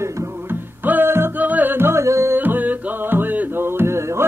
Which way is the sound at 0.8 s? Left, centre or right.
Right.